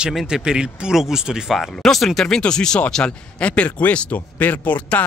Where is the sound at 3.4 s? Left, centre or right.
Left.